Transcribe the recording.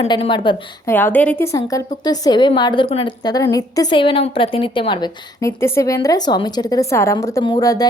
ಖಂಡನೆ ಮಾಡಬಾರ್ದು. ನಾವು ಯಾವುದೇ ರೀತಿ ಸಂಕಲ್ಪಕ್ಕೆ ಸೇವೆ ಮಾಡಿದ್ರು ನಡೀತದೆ, ಆದ್ರೆ ನಿತ್ಯ ಸೇವೆ ನಾವು ಪ್ರತಿನಿತ್ಯ ಮಾಡ್ಬೇಕು. ನಿತ್ಯ ಸೇವೆ ಅಂದ್ರೆ ಸ್ವಾಮಿ ಚರಿತ್ರೆ ಸಾರಾಮೃತ 3 ಅಧ್ಯಾಯ.